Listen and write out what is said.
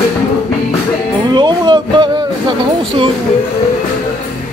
We moeten omlopen, staat een rolstoel.